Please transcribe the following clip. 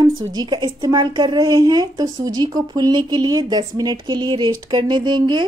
हम सूजी का इस्तेमाल कर रहे हैं तो सूजी को फूलने के लिए 10 मिनट के लिए रेस्ट करने देंगे।